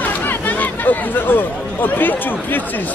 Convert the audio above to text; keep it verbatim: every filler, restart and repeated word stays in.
Oh, oh, oh, Pichu, Pichu.